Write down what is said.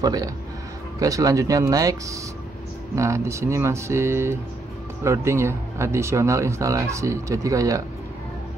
Ya. Oke, selanjutnya next. Nah, di sini masih loading ya, additional instalasi. Jadi kayak